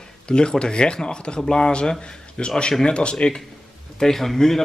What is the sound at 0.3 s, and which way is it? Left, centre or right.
A man's voice, left.